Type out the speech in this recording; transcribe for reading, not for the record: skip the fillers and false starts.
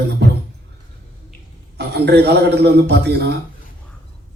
இந்த படம். அன்றைய காலகட்டத்தில் வந்து பார்த்தீங்கன்னா.